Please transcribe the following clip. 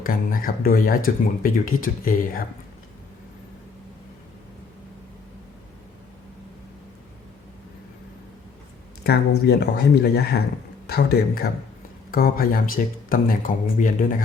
กันนะครับ โดยย้ายจุดหมุนไปอยู่ที่จุด A ครับ กางวงเวียนออกให้มีระยะห่างเท่าเดิมครับ ก็พยายามเช็คตำแหน่งของวงเวียนด้วยนะครั